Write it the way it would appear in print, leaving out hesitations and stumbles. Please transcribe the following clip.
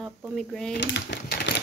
Pomegranate.